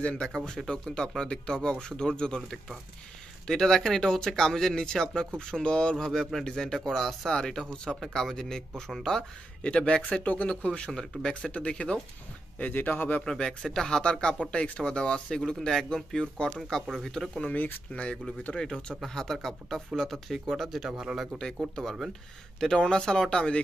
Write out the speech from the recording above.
Design দেখাবো সেটাও কিন্তু আপনারা দেখতে হবে, অবশ্যই ধৈর্য ধরে দেখতে হবে। তো এটা দেখেন, এটা হচ্ছে কামিজের নিচে আপনার খুব সুন্দরভাবে আপনার ডিজাইনটা করা আছে। আর এটা হচ্ছে আপনার কামিজের নেক পোর্শনটা। এটা ব্যাক সাইডটাও কিন্তু খুবই সুন্দর, একটু ব্যাক সাইডটা দেখিয়ে দাও। এই যেটা হবে আপনার ব্যাক সাইডটা, হাতার কাপড়টা এক্সট্রা দেওয়া আছে। এগুলো কিন্তু একদম পিওর কটন কাপড়ের ভিতরে, কোনো মিক্সড নাই এগুলোর ভিতরে। এটা হচ্ছে আপনার হাতার কাপড়টা, ফুল হাতা 3/4, যেটা ভালো লাগে ওটাই করতে পারবেন। তো এটা ওড়না সালোয়ারটা আমি।